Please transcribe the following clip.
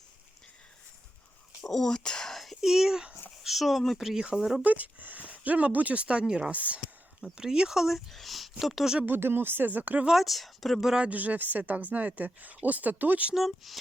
От. І що ми приїхали робити? Вже, мабуть, останній раз ми приїхали. Тобто вже будемо все закривати, прибирати вже все так, знаєте, остаточно.